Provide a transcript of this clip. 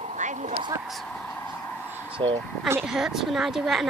I haven't got socks. So. And it hurts when I do it, and